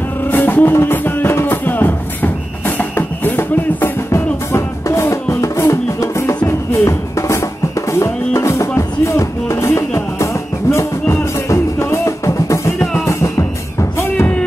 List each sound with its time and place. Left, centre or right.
0.3 s music: left